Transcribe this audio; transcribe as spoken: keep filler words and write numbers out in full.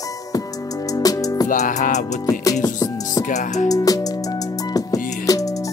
Fly high with the angels in the sky. Yeah.